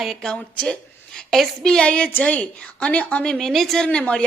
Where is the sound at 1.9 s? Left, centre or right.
Left.